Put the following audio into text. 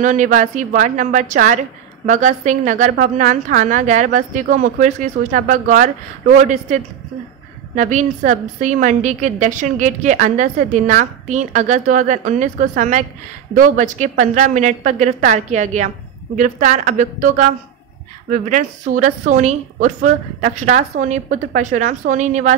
निवासी ward number 4 Bhagat Singh Nagar भवनान थाना गैर बस्ती को मुखबिर की सूचना पर गौर रोड स्थित नवीन सब्जी मंडी के दक्षिण गेट के अंदर से दिनांक 3 अगस्त 2019 को समय 2:15 पर गिरफ्तार किया गया। गिरफ्तार अभियुक्तों का विवरण: सूरज सोनी उर्फ लक्षराज सोनी पुत्र परशुराम सोनी निवासी।